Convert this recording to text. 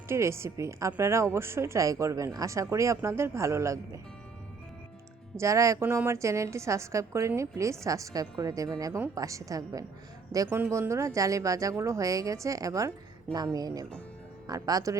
একটি রেসিপি, আপনারা অবশ্যই ট্রাই করবেন। আশা করি আপনাদের ভালো লাগবে। যারা এখনও আমার চ্যানেলটি সাবস্ক্রাইব করেননি, প্লিজ সাবস্ক্রাইব করে দেবেন এবং পাশে থাকবেন। দেখুন বন্ধুরা, জালি ভাজাগুলো হয়ে গেছে, এবার নামিয়ে নেব। আর পাতুরি।